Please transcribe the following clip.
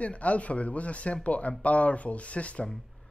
Alphabet was a simple and powerful system.